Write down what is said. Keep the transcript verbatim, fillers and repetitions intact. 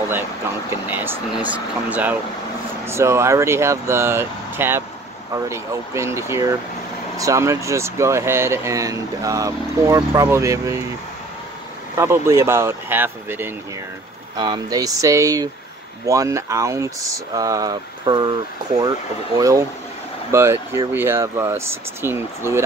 All that gunk and nastiness comes out. So I already have the cap already opened here. So I'm gonna just go ahead and uh, pour probably, probably about half of it in here. Um, they say one ounce uh, per quart of oil, but here we have uh, sixteen fluid